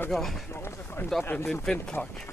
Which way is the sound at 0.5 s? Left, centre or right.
Left.